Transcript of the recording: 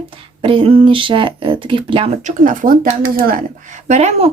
Верніше, таких плямочок на фон темно-зеленим. Беремо.